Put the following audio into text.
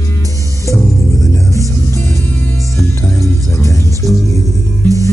Only with enough sometimes. Sometimes I dance with you.